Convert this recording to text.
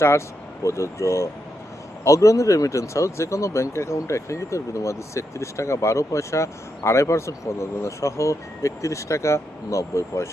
Charge প্রযোজ্য। অগ্রণী remittance house যে কোনো ব্যাংক অ্যাকাউন্টে 1 রিঙ্গিতের বিনিময়ে দিচ্ছে 31 টাকা 12 পয়সা, 2.5% প্রণোদনা সহ 31 টাকা 90 পয়সা।